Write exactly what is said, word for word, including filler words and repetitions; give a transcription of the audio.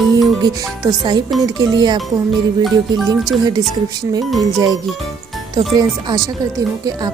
ही होगी। तो शाही पनीर के लिए आपको मेरी वीडियो की लिंक जो है डिस्क्रिप्शन में मिल जाएगी। तो फ्रेंड्स, आशा करती हूँ कि आप।